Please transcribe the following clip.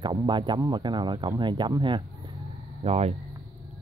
Cổng 3 chấm và cái nào là cổng 2 chấm ha. Rồi.